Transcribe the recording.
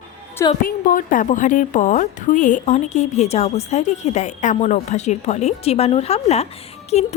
Chopping board ব্যবহারের পর ধুয়ে অনেকেই ভেজা অবস্থায় রেখে দেয়। এমন অভ্যাসের ফলে জীবাণুর হামলা কিন্তু।